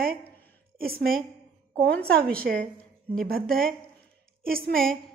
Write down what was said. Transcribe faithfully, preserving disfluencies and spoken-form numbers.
है, इसमें कौन सा विषय निबद्ध है, इसमें।